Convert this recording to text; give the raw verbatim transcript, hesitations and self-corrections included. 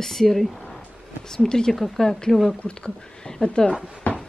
Серый. Смотрите, какая клевая куртка. Это.